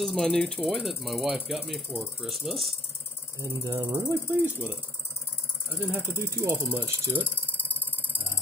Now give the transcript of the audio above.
This is my new toy that my wife got me for Christmas, and I'm really pleased with it. I didn't have to do too awful much to it.